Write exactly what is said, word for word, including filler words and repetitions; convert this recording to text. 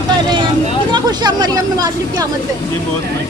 कर रहे हैं, कितना खुश है आप मरियम नवाज शरीफ की आमद पे? जी, बहुत खुश।